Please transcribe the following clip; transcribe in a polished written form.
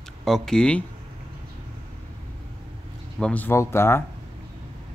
Ok. Vamos voltar.